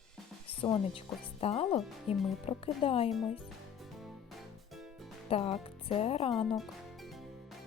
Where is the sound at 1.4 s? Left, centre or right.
Centre.